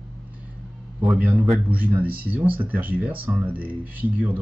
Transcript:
Bon, et bien, nouvelle bougie d'indécision, ça tergiverse, hein, on a des figures de